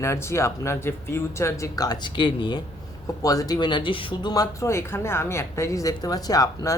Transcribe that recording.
Energy আপনার যে future যে কাজকে নিয়ে খুব পজিটিভ এনার্জি। শুধুমাত্র এখানে আমি একটা জিনিস দেখতে পাচ্ছি, আপনার।